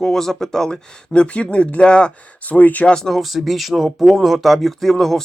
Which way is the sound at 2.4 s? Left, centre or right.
Left.